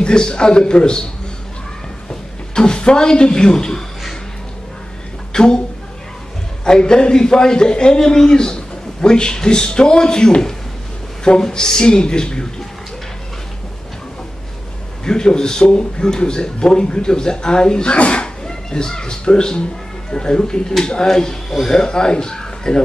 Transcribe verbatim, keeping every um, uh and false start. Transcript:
This other person. To find the beauty, to identify the enemies which distort you from seeing this beauty. Beauty of the soul, beauty of the body, beauty of the eyes. This, this person that I look into his eyes or her eyes and I